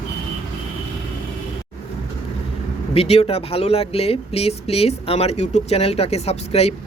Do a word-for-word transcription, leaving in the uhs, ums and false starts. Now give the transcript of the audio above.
ভিডিওটা ভালো লাগলে প্লিজ প্লিজ আমার ইউটিউব চ্যানেলটাকে সাবস্ক্রাইব।